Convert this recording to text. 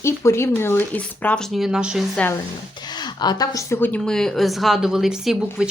І порівнювали із справжньою нашою зеленню. А також сьогодні ми згадували всі букви.